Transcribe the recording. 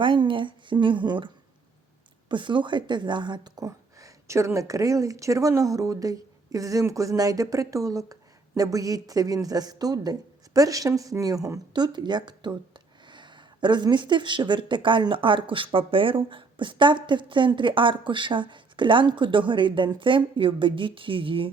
Снігур. Послухайте загадку. Чорнокрилий, червоногрудий, і взимку знайде притулок. Не боїться він застуди, з першим снігом тут як тут. Розмістивши вертикально аркуш паперу, поставте в центрі аркуша склянку догори денцем і обведіть її.